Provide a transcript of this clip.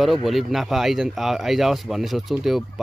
गरौँ, भोलि नाफा आइजाओस् भन्ने सोच्छौँ। त्यो।